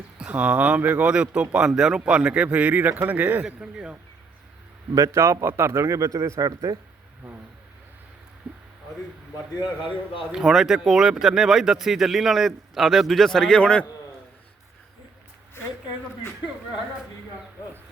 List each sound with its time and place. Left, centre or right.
0.2 s speech: centre
4.9 s speech: right
8.4 s speech: centre
10.3 s speech: centre